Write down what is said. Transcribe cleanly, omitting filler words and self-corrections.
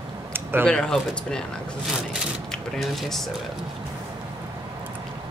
You better hope it's banana, because honey, banana tastes so good.